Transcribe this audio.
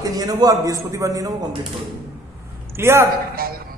নিয়ে নেবো আর বৃহস্পতিবার নিয়ে নেবো, কমপ্লিট করে দেবো। ক্লিয়ার?